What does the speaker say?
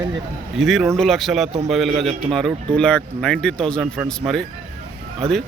ఇది 2,90,000గా చెప్తున్నారు. 2,90,000 ఫ్రెండ్స్. మరి అది?